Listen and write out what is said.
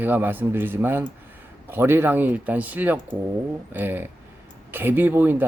제가 말씀드리지만 거래량이 일단 실렸고, 예, 갭이 보인다.